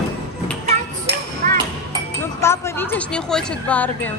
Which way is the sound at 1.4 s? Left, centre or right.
Right.